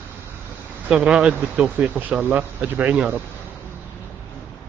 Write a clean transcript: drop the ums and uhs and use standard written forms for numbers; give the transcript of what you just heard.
أستاذ رائد، بالتوفيق إن شاء الله أجمعين يا رب.